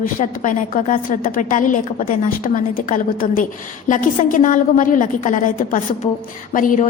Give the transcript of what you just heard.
భవిష్యత్తు పైన ఎక్కువగా శ్రద్ధ పెట్టాలి, లేకపోతే నష్టం అనేది కలుగుతుంది. లక్కీ సంఖ్య 4 మరియు లక్కీ కలర్ అయితే పసుపు. మరి ఈ రోజు